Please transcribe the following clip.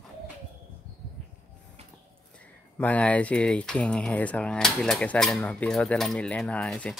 Van a decir, ¿y quién es esa? Van a decir la que sale en los videos de la Milena. Van a decir.